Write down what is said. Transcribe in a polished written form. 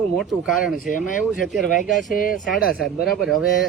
મોટું કારણ છે. એમાં એવું છે, અત્યારે વાગ્યા છે 7:30, બરાબર. હવે.